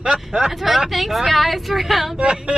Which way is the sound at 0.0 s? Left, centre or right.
Right.